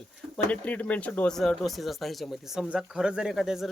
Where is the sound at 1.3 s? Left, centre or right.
Centre.